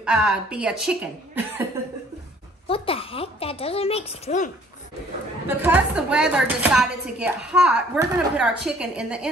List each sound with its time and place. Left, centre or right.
0.0 s speech: centre
2.7 s a woman's voice: left
5.5 s speech: centre